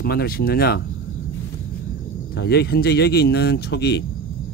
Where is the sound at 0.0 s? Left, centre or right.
Left.